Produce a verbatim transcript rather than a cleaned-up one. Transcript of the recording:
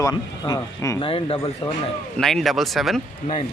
One Nine double seven nine. Nine double seven. Nine.